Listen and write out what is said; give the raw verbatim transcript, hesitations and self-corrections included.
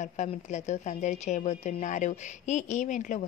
పర్ఫార్మెన్స్లతో సందడి చేయబోతున్నారు. ఈ ఈవెంట్లో.